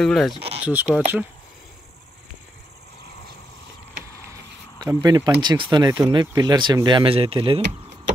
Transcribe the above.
కూడా చూసుకోవచ్చు. కంపెనీ పంచింగ్స్తో అయితే ఉన్నాయి, పిల్లర్స్ ఏం డ్యామేజ్ అయితే లేదు.